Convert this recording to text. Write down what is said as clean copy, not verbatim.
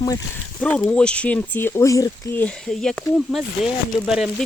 Ми пророщуємо ці огірки, яку ми землю беремо.